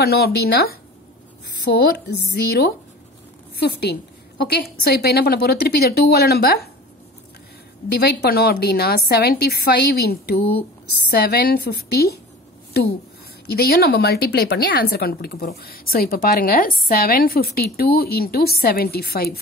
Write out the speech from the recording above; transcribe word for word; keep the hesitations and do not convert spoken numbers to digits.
பண்ணோம் அப்படின்னா four zero fifteen okay so இப்போ என்ன பண்ண போறோம் திருப்பி இதை டூவால நம்ம டிவைட் பண்ணோம் அப்படின்னா seventy five into seven fifty two இதையும் நம்ம மல்டிப்ளை பண்ணி ஆன்சர் கண்டுபிடிக்க போறோம். ஸோ இப்போ பாருங்க, seven fifty two into seventy five.